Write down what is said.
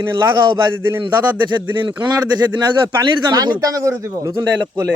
লাগাও বাজে দিলেন, দাদার দেশে দিলেন, কানার দেশে দিলেন, আজকে পানির দামে পানির দামে গরু দিব। নতুন ডায়লগ করলে।